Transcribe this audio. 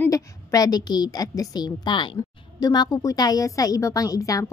Predicate at the same time. Dumako po tayo sa iba pang example.